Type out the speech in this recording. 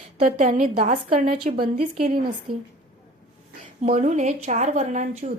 तर त्यांनी दास करण्याची बंदीच केली नसती. मनूने चार वर्णांची.